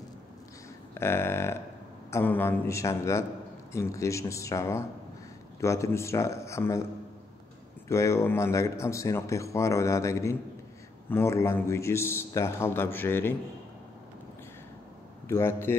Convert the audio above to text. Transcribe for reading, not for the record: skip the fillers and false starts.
ئەمەمان نیشان دەدات، English نووسراوە. دواتر نووسرا ئەمە. دوای ئەومان داگرت، ئەم سێ نقطەی خوارەوە دادەگرین، More languages دا هەڵدەبژێرین. دواتر.